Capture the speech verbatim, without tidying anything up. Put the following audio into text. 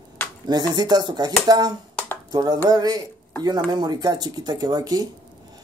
Necesitas tu cajita, tu Raspberry y una memory card chiquita que va aquí.